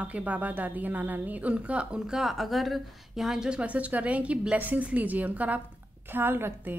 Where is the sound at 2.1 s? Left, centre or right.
Centre.